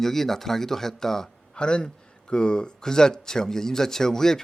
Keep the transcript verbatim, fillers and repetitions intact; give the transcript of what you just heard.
능력이 나타나기도 했다 하는 그 근사체험, 임사체험 후의.